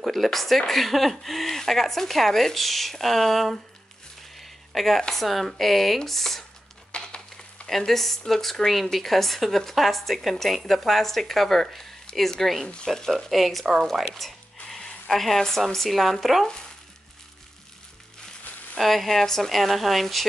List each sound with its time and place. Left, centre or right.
0.0 s speech: centre
4.4 s a sound: centre
5.1 s speech: centre
6.9 s a sound: centre
7.6 s speech: centre
18.8 s speech: centre